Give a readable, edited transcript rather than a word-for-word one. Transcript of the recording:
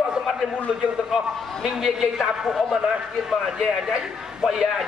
សម្បត្តិមូលយើងទាំងអស់ មីងវានិយាយតាមពួកអមណាជាតិមកអាយអាយបយា។